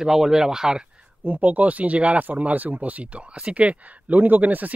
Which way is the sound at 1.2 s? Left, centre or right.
Right.